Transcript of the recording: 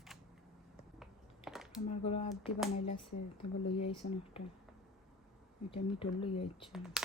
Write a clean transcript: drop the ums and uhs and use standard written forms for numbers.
আমার ঘরে আদি বানাইলাছে, তবে লইয়া আইছেন একটা। এটা মিটল লইয়া আইছে।